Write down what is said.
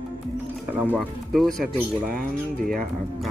Dalam waktu 1 bulan dia akan.